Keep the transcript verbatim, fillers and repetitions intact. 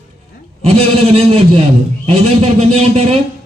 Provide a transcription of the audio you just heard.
అదేవిధంగా నేను కూడా చేయాలి. ఐదేళ్ళ తర్వాత ఏమంటారు?